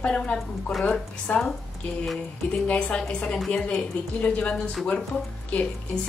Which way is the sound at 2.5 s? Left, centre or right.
Left.